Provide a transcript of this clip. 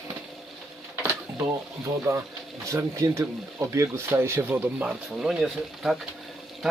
Bo woda w zamkniętym obiegu staje się wodą martwą. No nie, tak.